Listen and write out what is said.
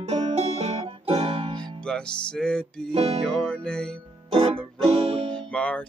Blessed be your name on the road marked.